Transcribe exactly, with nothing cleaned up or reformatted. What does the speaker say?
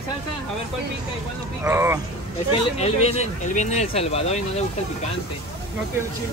Salsa, a ver cuál pica y cuál no pica. Oh. Es que él, él viene, él viene de El Salvador y no le gusta el picante. No tiene chile.